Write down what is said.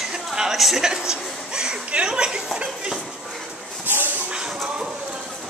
Alexandra, get away from me.